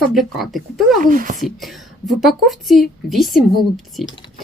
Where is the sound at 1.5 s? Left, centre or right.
Centre.